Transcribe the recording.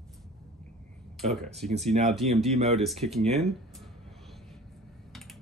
Okay, so you can see now DMD mode is kicking in.